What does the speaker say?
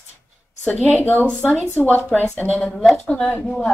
So here you go, sign into WordPress, and then in the left corner you have